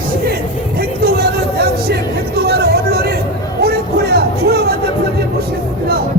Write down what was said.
행동하는 양심, 행동하는 언론인 올인코리아 조영환 대표님 모시겠습니다.